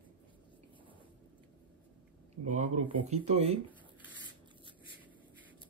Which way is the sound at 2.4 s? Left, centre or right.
Right.